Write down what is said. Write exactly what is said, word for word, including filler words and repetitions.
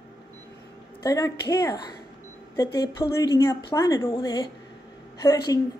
They don't care that they're polluting our planet or they're hurting.